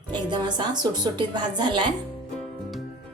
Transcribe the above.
एकदम असा सुटसुटीत भात झालाय.